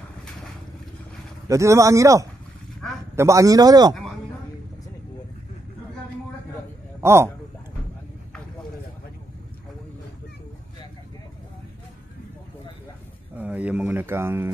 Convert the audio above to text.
Dah tu tembak angin dah. Tembak angin dah tu. Oh. Ia menggunakan.